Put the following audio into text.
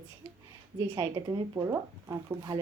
যে এই শাড়িটা তুমি পরো, আমার খুব ভালো।